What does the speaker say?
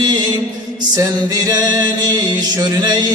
Sen direniş örneği.